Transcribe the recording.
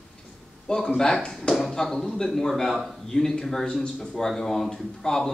Welcome back. I want to talk a little bit more about unit conversions before I go on to problems.